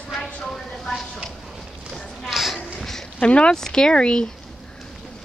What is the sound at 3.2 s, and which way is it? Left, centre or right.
Speech, left.